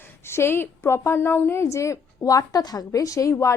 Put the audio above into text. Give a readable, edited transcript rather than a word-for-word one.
সেই প্রপার নাউনের যে ওয়ার্ডটা থাকবে সেই ওয়ার্ড।